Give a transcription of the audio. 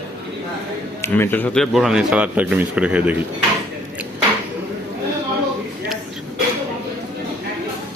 আমি এটার সাথে বোরহানির সালাদটা একটু মিক্স করে খেয়ে দেখি।